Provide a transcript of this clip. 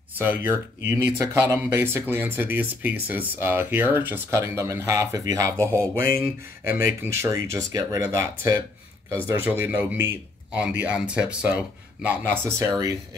So you need to cut them basically into these pieces here, just cutting them in half if you have the whole wing, and making sure you just get rid of that tip because there's really no meat on the end tip, so not necessary.